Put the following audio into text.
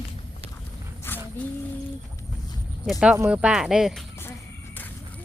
สวัสดี อย่าเตาะมือป้าเด้อ